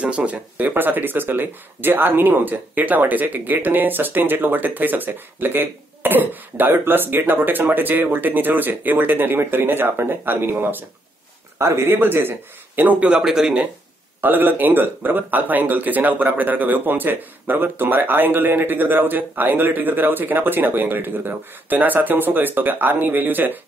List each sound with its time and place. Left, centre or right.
0.0 s speech: centre
11.5 s speech: right
13.1 s speech: centre
14.2 s speech: right